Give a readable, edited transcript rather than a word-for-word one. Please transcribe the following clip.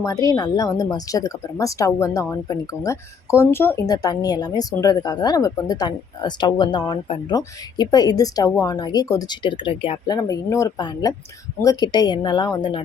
மாதிரி நல்லா வந்து மசிச்சதுக்கப்புறமா ஸ்டவ் வந்து ஆன் பண்ணிக்கோங்க. கொஞ்சம் இந்த தண்ணி எல்லாமே சுண்டுறதுக்காக தான் நம்ம இப்போ வந்து ஸ்டவ் வந்து ஆன் பண்ணுறோம். இப்போ இது ஸ்டவ் ஆன் ஆகி கொதிச்சுட்டு இருக்கிற கேப்பில் நம்ம இன்னொரு பேனில் உங்கள்கிட்ட என்னெல்லாம் வந்து.